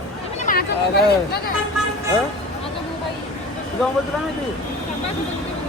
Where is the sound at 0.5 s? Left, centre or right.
Left.